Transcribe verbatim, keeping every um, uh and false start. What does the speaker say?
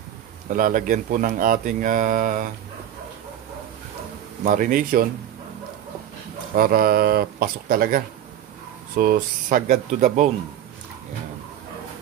Nalalagyan po ng ating uh, marination para pasok talaga. So, sagad to the bone. Yan.